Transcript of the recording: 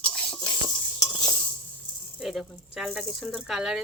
এই দেখুন চালটা কি সুন্দর কালার।